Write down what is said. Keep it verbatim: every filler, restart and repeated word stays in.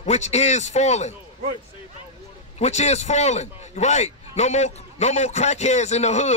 Which is falling. Which is falling. Right. No more, no more crackheads in the hood.